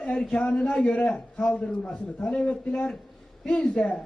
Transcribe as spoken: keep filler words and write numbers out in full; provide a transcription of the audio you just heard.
Erkanına göre kaldırılmasını talep ettiler. Biz de